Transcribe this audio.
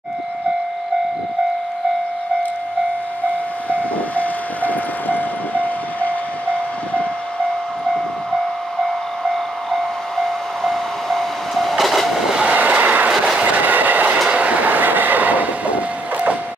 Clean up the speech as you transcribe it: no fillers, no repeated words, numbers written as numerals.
(no speech)